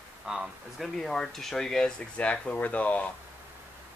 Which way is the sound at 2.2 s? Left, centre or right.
Centre.